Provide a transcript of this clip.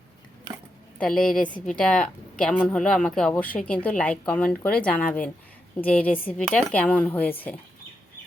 তাহলে এই রেসিপিটা কেমন হলো আমাকে অবশ্যই কিন্তু লাইক কমেন্ট করে জানাবেন যে এই রেসিপিটা কেমন হয়েছে।